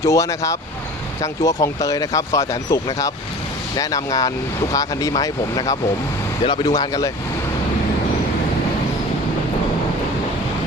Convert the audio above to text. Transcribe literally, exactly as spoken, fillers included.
จัวนะครับ ช่างจัวคลองเตยนะครับ ซอยแสนสุขนะครับ แนะนำงานลูกค้าคันนี้มาให้ผมนะครับผม เดี๋ยวเราไปดูงานกันเลย